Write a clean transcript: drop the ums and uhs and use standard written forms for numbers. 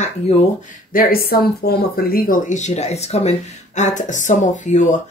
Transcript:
At you. There is some form of a legal issue that is coming at some of you.